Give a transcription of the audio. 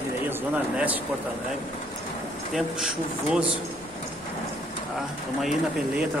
Aí, zona leste de Porto Alegre. Tempo chuvoso. Tá? Estamos aí na peleia.